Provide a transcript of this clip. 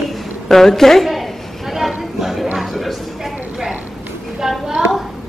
Okay. Now, guys, this is 50 seconds rest. You've done well.